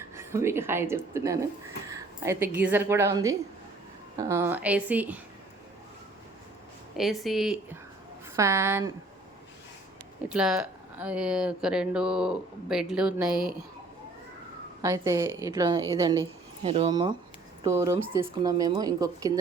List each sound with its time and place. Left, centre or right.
0.2 s a woman's voice: centre
6.9 s speech: centre
10.2 s speech: centre
14.8 s speech: centre